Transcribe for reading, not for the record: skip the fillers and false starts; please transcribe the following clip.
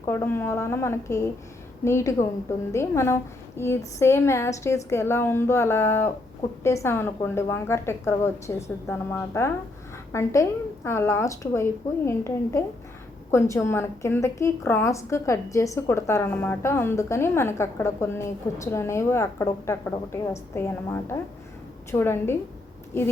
పెట్టుకోవడం మూలాన మనకి నీట్గా ఉంటుంది. మనం ఈ సేమ్ యాస్టీస్కి ఎలా ఉందో అలా కుట్టేసామనుకోండి, వంకర టిక్కరగా వచ్చేసిద్ది అనమాట. అంటే ఆ లాస్ట్ వైపు ఏంటంటే కొంచెం మన కిందకి క్రాస్గా కట్ చేసి కుడతారనమాట. అందుకని మనకు అక్కడ కొన్ని కుచ్చులు అనేవి అక్కడొకటి అక్కడొకటి వస్తాయి అన్నమాట. చూడండి, ఇది.